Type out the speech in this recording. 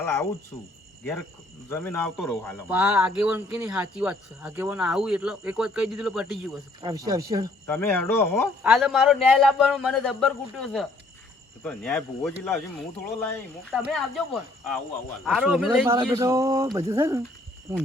હાલ આવું જ છું, ઘેર જમીન આવતો રહું હાલ. પા આગેવાન કે ની સાચી વાત છે. આગેવાન આવું એટલે એક વાત કહી દીધું એટલે પટી ગયું બસ. આવશે આવશે હેડો. તમે હેડો હો. આલે મારો ન્યાય લાવવાનો મને જબ્બર કૂટ્યો છે. તો ન્યાય ભુવોજી લાવશે, હું થોડો લાય હું. તમે આવજો પણ. આવું આવું હાલ. છોકરો હારો અમે લઈ મારા જઈએ. બેટો બધું છે ને. હું.